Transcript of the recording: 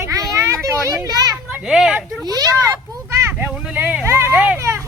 లే. లే, ఉండు లే, ఉండు లే.